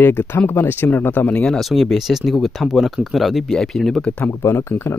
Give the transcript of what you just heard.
Gittamgipa na·simang nikna gita man·enga, na·song ia basics-niko gittamgipana kingking ra·ode VIP-niba gittamgipana kingking